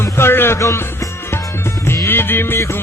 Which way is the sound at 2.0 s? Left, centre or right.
Left.